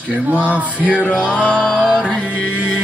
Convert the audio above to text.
Και μαφιεράρι.